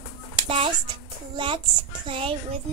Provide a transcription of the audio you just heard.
Best Let's Play with.